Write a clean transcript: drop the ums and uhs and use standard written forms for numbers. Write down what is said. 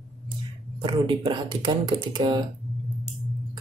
Perlu diperhatikan ketika